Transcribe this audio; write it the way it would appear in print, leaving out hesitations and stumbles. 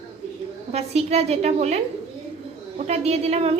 বা সিকরা যেটা বলেন, ওটা দিয়ে দিলাম আমি।